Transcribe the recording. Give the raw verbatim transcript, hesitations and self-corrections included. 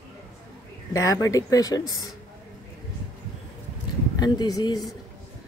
Diabetic patients, and this is.